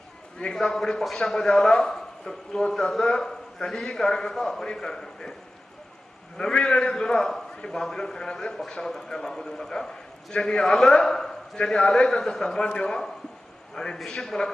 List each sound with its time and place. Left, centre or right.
0.3 s a man's voice: centre
6.3 s a man's voice: centre